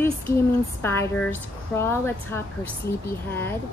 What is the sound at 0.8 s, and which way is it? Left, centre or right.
A woman's voice, centre.